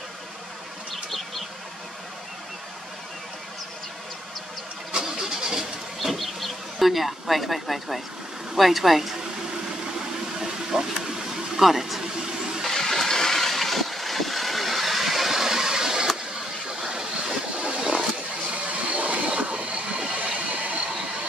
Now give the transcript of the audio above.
Oh yeah, wait, wait, wait, wait. Wait, wait. What? Got it.